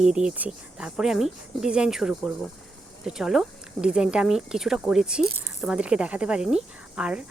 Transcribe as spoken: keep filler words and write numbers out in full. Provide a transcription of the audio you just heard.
দিয়েছি। তারপরে আমি ডিজাইন শুরু করব। তো চলো, ডিজাইনটা আমি কিছুটা করেছি, তোমাদেরকে দেখাতে পারিনি। আর।